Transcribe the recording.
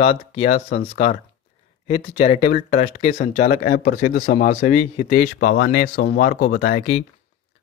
साथ किया संस्कार। हित चैरिटेबल ट्रस्ट के संचालक एवं प्रसिद्ध समाजसेवी हितेश पावा ने सोमवार को बताया कि।